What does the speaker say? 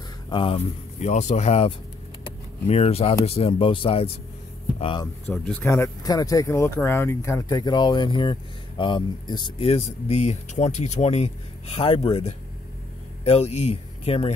You also have mirrors, obviously, on both sides. So just kind of taking a look around. You can kind of take it all in here. This is the 2020 hybrid LE Camry.